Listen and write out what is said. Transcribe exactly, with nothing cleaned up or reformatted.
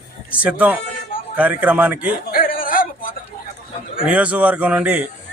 సిద్ధం కార్యక్రమానికి నియోజకవర్గం నుండి.